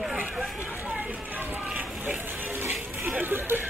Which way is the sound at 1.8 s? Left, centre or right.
Right.